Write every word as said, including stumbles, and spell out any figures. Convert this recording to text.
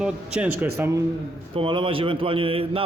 No ciężko jest tam pomalować, ewentualnie.